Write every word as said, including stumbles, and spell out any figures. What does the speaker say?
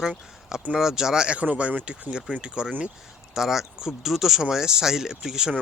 আপনারা যারা এখনও বায়োমেট্রিক ফিঙ্গারপ্রিন্টটি করেননি, তারা খুব দ্রুত সময়ে সাহিল অ্যাপ্লিকেশনের।